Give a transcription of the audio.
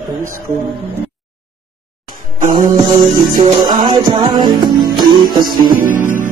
I love you till I die. Keep.